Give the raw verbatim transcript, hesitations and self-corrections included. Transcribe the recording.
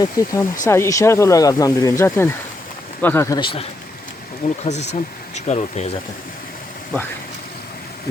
Tam sadece işaret olarak adlandırıyorum. Zaten bak arkadaşlar. Bunu kazısam çıkar ortaya zaten. Bak.